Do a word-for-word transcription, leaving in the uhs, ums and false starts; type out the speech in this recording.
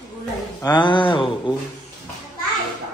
Gulay. Ah, oo.